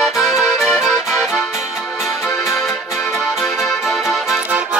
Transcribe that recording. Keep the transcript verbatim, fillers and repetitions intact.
(no speech)